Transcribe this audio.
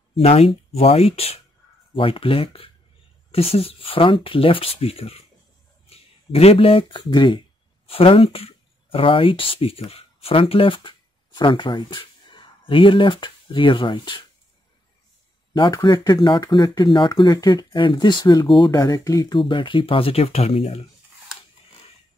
9 white, white black. This is front left speaker. Gray black, gray. Front right speaker. Front left, front right. Rear left, rear right. Not connected, not connected, not connected, and this will go directly to battery positive terminal.